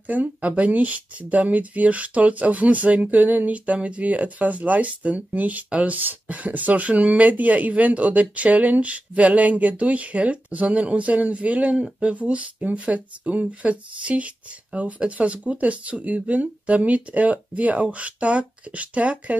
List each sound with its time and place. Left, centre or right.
0.0 s speech: right